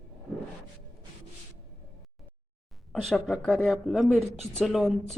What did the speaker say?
अशा प्रकारे आपलं मिरचीचं लोणचं.